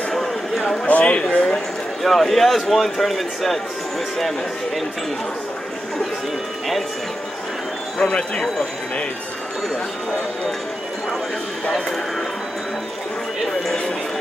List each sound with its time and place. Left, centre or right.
0.1 s a sound: centre
0.8 s speech: left
2.0 s speech: centre
8.1 s speech: left